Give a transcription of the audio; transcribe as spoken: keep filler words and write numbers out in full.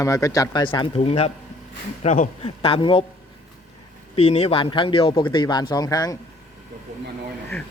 มาก็จัดไปสามถุงครับ เราตามงบ ปีนี้หวานครั้งเดียวปกติหวานสองครั้ง ฝนมาน้อยหน่อย